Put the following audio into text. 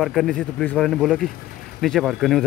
Park करनी थी तो पुलिस वाले ने बोला कि नीचे पार्क करनी उधर।